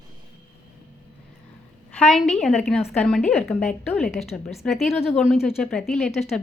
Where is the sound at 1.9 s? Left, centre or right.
Centre.